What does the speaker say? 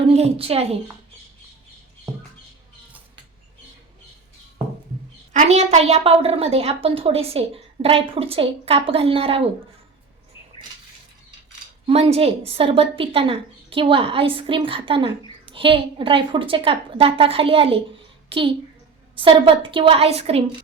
घ्यायची आहे. आणि आता या पावडरमध्ये आपण थोडेसे ड्रायफ्रूटचे काप घालणार आहोत. म्हणजे सरबत पिताना किंवा आईस्क्रीम खाताना हे ड्रायफ्रूटचे काप दाताखाली आले की सरबत किंवा आईस्क्रीम.